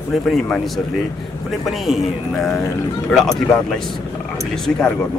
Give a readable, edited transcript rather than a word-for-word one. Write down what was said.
कुनै पनि मानिसहरूले कुनै पनि एउटा अतिवादलाई हामीले स्वीकार गर्नु।